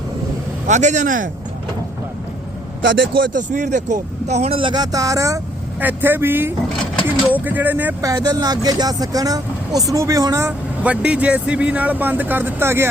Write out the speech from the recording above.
आगे जाना है। ਤਾਂ ਦੇਖੋ, ਇਹ ਤਸਵੀਰ ਦੇਖੋ। ਤਾਂ ਹੁਣ ਲਗਾਤਾਰ ਇੱਥੇ ਵੀ ਕਿ ਲੋਕ ਜਿਹੜੇ ਨੇ ਪੈਦਲ ਨਾ ਅੱਗੇ ਜਾ ਸਕਣ, ਉਸ ਨੂੰ ਵੀ ਹੁਣ ਵੱਡੀ ਜੀਸੀਬੀ ਨਾਲ ਬੰਦ ਕਰ ਦਿੱਤਾ ਗਿਆ।